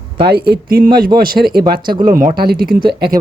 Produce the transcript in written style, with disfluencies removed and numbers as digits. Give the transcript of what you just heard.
তাই এই 3 মাস বয়সের এই বাচ্চাগুলোর মর্টালিটি কিন্তু একেবারে।